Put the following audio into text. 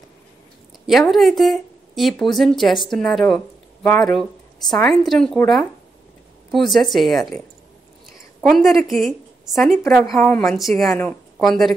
ఎవరైతే ఈ పూజను చేస్తున్నారో వారు సాయంత్రం కూడా పూజ చేయాలి. కొందరికి శని ప్రభావం మంచిగాను, కొందరికి